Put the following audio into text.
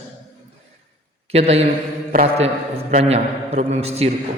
Кидаємо прати вбрання, робимо стірку.